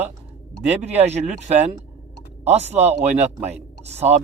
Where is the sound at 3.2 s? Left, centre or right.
Centre.